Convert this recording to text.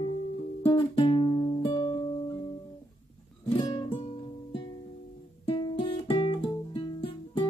(no speech)